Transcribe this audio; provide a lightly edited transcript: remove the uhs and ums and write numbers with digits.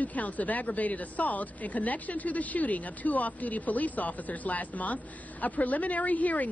Counts of aggravated assault in connection to the shooting of two off-duty police officers last month. A preliminary hearing.